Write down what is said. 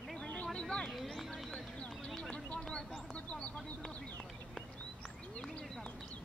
Good ball, Rohit. That's a good ball according to the field.